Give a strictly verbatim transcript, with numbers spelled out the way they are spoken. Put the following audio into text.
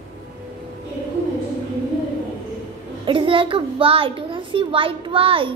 It is like a white. You can see white, white.